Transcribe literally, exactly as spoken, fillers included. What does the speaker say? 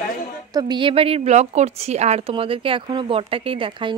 তো বিয়ে বাড়ির ব্লগ করছি আর তোমাদেরকে এখনো বরটাকেই দেখাইনি।